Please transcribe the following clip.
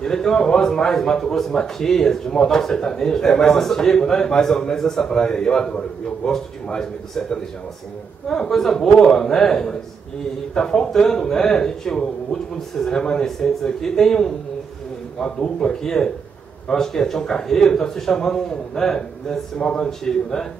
Ele tem uma voz mais Mato Grosso e Matias, de modal sertanejo, modal antigo, né? Mais ou menos essa praia aí, eu adoro. Eu gosto demais mesmo do sertanejão, assim. É uma coisa boa, né? E tá faltando, né? A gente, o último desses remanescentes aqui, tem uma dupla aqui, eu acho que é Tião Carreiro, tá se chamando, né? Nesse modo antigo, né?